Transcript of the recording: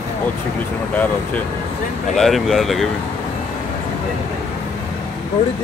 बहुत अच्छी कंडीशन में टायर अच्छे, अलॉय रिम वगैरह लगे हुए।